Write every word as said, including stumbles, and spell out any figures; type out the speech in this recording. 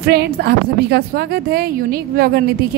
Friends, आप सभी का स्वागत है यूनिक ब्लॉगर निधि के।